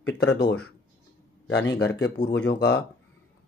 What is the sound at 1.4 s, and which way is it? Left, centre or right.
Speech, left.